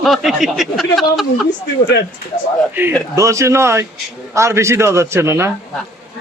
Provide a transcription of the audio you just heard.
10-এ 9, আর বেশি দেওয়া যাচ্ছে না, না?